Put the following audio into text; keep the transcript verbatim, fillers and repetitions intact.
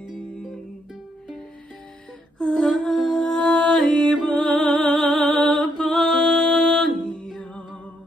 来吧，朋友。